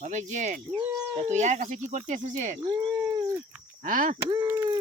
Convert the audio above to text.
হবে জেল। তা তুই এর কাছে কি করতে এসেছিস? হ্যাঁ?